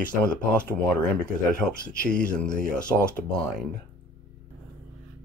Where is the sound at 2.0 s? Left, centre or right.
Left.